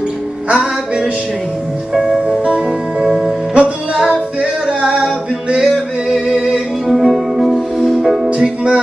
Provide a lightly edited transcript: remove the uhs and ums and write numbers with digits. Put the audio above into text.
I've been ashamed of the life that I've been living. Take my